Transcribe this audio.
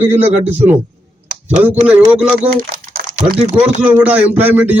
కట్టిస్తున్నాం. చదువుకున్న యువకులకు ప్రతి కోర్సులో కూడా ఎంప్లాయ్మెంట్.